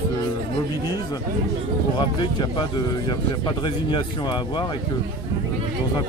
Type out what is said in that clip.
Se mobilise pour rappeler qu'il n'y a pas de résignation à avoir et que dans un